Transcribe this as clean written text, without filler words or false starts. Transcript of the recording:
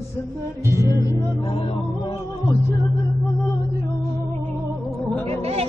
Se me eriza la noche de mayo.